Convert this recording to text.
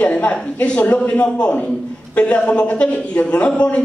De Macri, que eso es lo que no ponen. Pero la convocatoria, y lo que no ponen.